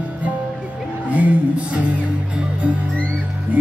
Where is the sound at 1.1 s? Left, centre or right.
Right.